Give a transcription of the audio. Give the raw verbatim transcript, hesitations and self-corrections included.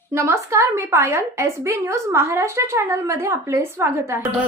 नमस्कार, मी पायल, S B news Maharashtra चॅनलमध्ये आपले स्वागत आहे.